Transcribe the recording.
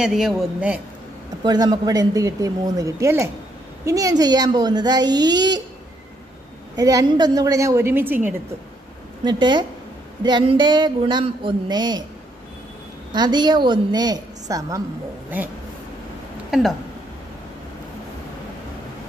അധികം 1. അപ്പോൾ നമുക്കിവിടെ എന്ത് കിട്ടി? 3 കിട്ടി അല്ലേ? ഇനി ഞാൻ ചെയ്യാൻ പോകുന്നത് ഈ രണ്ടൊന്നും കൂടെ ഞാൻ ഒരുമിച്ച് ഇങ്ങെടുത്തു. എന്നിട്ട് 2 ഗുണം 1 അധികം 1 സമം 3. കണ്ടോ?